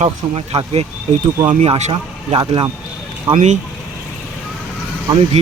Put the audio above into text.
সব সময় থাকবে, এইটুকু আমি আশা রাখলাম। আমি।